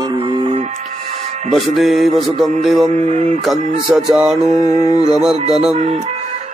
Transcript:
वसुदेवसुतं देवं कंसचाणूरमर्दनं।